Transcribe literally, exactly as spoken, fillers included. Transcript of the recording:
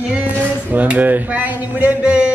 Yes. Mulembe. Fine, mulembe.